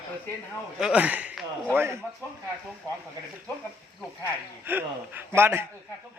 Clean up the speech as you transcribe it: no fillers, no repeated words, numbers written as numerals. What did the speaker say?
เปอร์เซ็นต์เฮา เออ โอ้ย มาทวงค่าทวงของ ข้อยก็ได้ไปทวงกับลูกค้าอีก เออ บัด เออ ค่าทวงข